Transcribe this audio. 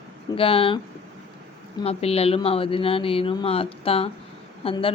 ఇంకా మా పిల్లలు, మా వదిన, నేను, మా అత్త అందరూ.